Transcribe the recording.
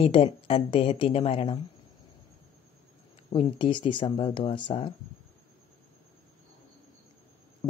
നിധൻ, അദ്ദേഹത്തിന്റെ മരണം 29 ദിസംബർ 2000.